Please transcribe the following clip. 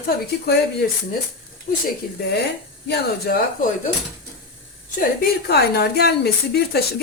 Tabii ki koyabilirsiniz. Bu şekilde yan ocağa koyduk. Şöyle bir kaynar gelmesi, bir taşı.